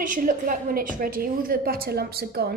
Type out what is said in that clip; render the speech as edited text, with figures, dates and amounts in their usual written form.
It should look like when it's ready. All the butter lumps are gone.